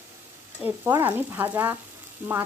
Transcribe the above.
এরপর আমি ভাজা মাছ।